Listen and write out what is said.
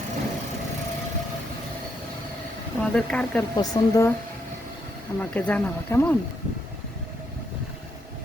তোমাদের কার কার পছন্দ আমাকে জানাবা, কেমন?